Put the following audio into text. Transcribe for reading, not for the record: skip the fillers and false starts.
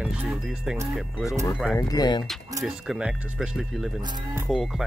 Windshield. These things get brittle, crack, again. Disconnect, especially if you live in cold climate.